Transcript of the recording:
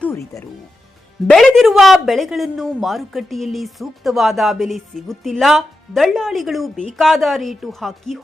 ದೂರಿದರು. ಬೆಳೆದಿರುವ ಬೆಳೆಗಳನ್ನು ಮಾರುಕಟ್ಟೆಯಲ್ಲಿ ಸೂಕ್ತವಾದ ಬೆಲೆ ಸಿಗುತ್ತಿಲ್ಲ. ದಳ್ಳಾಳಿಗಳು ಬೇಕಾದ ರೇಟು ಹಾಕಿ.